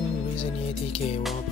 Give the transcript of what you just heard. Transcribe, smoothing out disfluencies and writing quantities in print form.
Reason ये थी कि वहाँ।